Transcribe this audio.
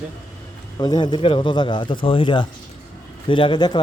আমি দেখেন দিনকার কত টাকা তো হিরা হিরাকে দেখলাম।